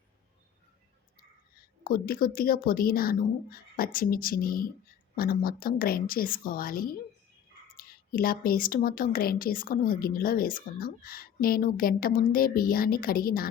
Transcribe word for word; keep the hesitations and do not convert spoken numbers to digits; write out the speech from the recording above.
కొద్ది కొద్దిగా పుదీనాను, పచ్చిమిర్చిని మనం మొత్తం గ్రైండ్ చేసుకోవాలి. ఇలా పేస్ట్ మొత్తం గ్రైండ్ చేసుకొని ఒక గిన్నెలో వేసుకుందాం. నేను గంట ముందే బియ్యాన్ని కడిగి నాన.